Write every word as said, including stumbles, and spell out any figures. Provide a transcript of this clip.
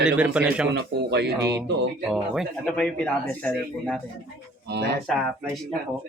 Deliver pa na siyang Na po kayo dito. Okay. Ito po yung pinaka-best seller po natin. Oh. Dahil sa price niya po,